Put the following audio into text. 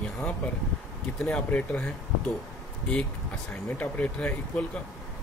यहाँ पर कितने ऑपरेटर हैं? दो। एक असाइनमेंट ऑपरेटर है इक्वल का।